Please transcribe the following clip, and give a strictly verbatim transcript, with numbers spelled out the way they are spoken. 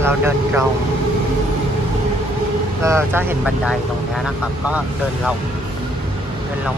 เราเดินตรง เราจะเห็นบันไดตรงนี้นะครับ ก็เดินลง เดินลง